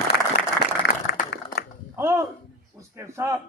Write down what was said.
और उसके साथ।